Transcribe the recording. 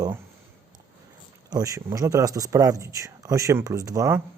8. Można teraz to sprawdzić. 8 plus 2.